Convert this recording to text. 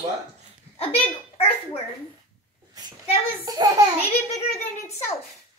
What? A big earthworm that was maybe bigger than itself.